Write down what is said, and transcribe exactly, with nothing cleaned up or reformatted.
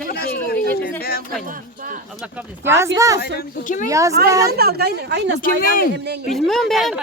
Yazma. Bu kimin? Yazma. Bu kimin? Bilmiyorum ben.